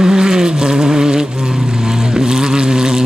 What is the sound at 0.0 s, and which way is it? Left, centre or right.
Vehicle, centre.